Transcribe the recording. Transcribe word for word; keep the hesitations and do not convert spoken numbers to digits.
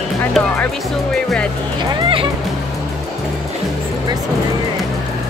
Ano, are we Seungri ready? Super Seungri ready.